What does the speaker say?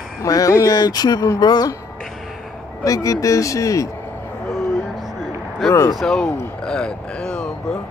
Man, we ain't tripping, bro. Look at this shit. Oh, shit. That bitch old. God damn, bro.